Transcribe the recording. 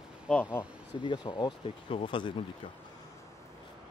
Ó, ó, se liga só, ó os takes que eu vou fazer no Lipe, ó.